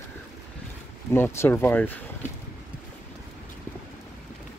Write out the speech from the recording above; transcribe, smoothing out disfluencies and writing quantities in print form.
Not survive.